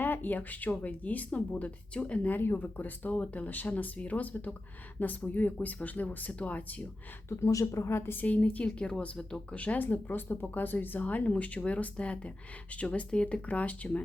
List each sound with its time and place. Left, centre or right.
0.0 s speech: left
7.3 s speech: left
8.2 s speech: left